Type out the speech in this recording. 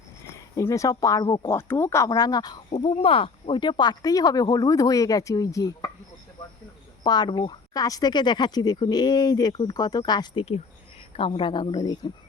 এগুলো সব পারবো। কত কামরাঙা, ও বুম্বা, ওইটা পারতেই হবে, হলুদ হয়ে গেছে ওই যে, পারবো। কাছ থেকে দেখাচ্ছি দেখুন, এই দেখুন কত কাছ থেকে কামরাঙাগুলো দেখুন।